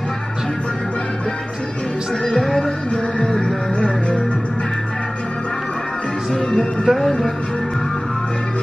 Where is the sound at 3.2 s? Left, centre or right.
Left.